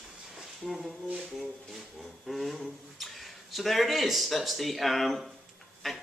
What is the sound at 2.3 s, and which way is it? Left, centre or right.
Speech, centre.